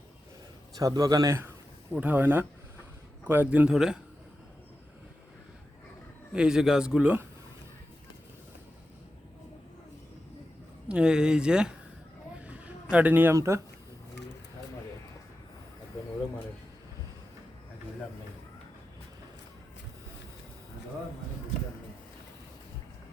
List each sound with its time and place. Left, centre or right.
0.8 s speech: right
1.4 s speech: right
3.7 s speech: centre
6.3 s speech: centre
10.8 s speech: centre
12.5 s a sound: centre
13.3 s speech: right